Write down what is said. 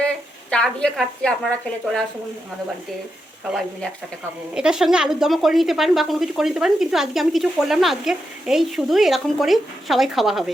চা দিয়ে খাচ্ছি, আপনারা খেলে চলে আসুন আমাদের বাড়িতে, সবাই মিলে একসাথে খাবো। এটার সঙ্গে আলুর দমও করে নিতে পারেন বা কোনো কিছু করে নিতে পারেন, কিন্তু আজকে আমি কিছু করলাম না, আজকে এই শুধুই এরকম করেই সবাই খাওয়া হবে।